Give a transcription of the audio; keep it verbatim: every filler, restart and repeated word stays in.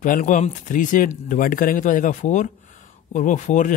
Twelve को हम three से डिवाइड करेंगे तो आ जाएगा फोर, और वो फोर जो।